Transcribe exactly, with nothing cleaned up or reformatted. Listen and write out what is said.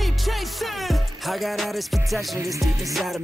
Chasing. I got all this potential that's deep inside of.